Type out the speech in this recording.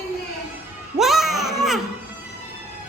Wow!